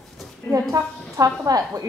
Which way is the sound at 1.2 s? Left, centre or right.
Right.